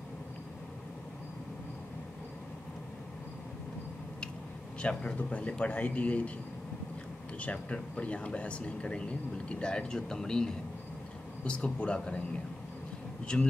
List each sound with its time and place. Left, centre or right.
4.8 s speech: left
7.3 s speech: left
13.3 s speech: centre